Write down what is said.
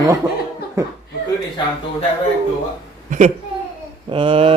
เมื่อคืนนี่ชามโตใช่ไหมตัว